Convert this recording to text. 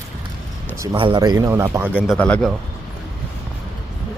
Si Mahal na Reyna, oh, napakaganda talaga oh.